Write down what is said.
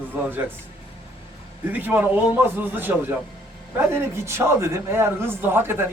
Hızlanacaksın. Dedi ki bana olmaz, hızlı çalacağım. Ben dedim ki çal dedim. Eğer hızlı hakikaten.